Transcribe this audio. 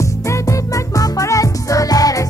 They did much more for us. So let us.